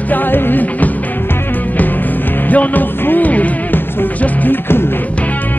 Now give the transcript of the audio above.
Died. You're no fool, so just be cool.